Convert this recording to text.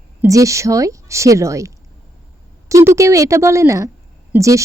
যে সয় সে রয়। কিন্তু কেউ এটা বলে না যে।